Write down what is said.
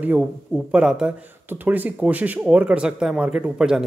ये ऊपर आता है तो थोड़ी सी कोशिश और कर सकता है मार्केट ऊपर जाने।